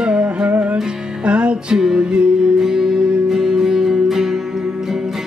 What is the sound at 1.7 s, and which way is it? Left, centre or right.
Music, centre.